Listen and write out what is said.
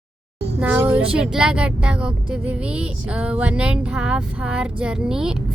ನಾವು ಶಿಡ್ಲಘಟ್ಟಾಗ ಹೋಗ್ತಿದ್ದೀವಿ. 1.5 hour journey.